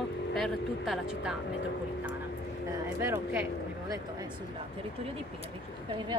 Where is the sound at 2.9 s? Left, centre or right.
Centre.